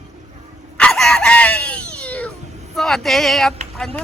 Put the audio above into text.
สวัสดีครับท่านผู้